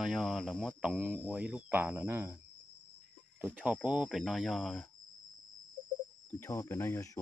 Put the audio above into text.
Do là mất tổng qua ít lúc bà nữa nè. Tôi cho bố bên nó do tôi cho bên nó do.